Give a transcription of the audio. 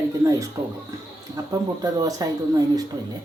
കഴിക്കുന്ന ഇഷ്ടമുള്ളൂ. അപ്പം, പുട്ട്, ദോശ ഇതൊന്നും അതിന് ഇഷ്ടമില്ലേ.